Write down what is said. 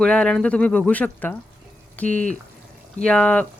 पुढे आल्यानंतर तुम्ही बघू शकता की या.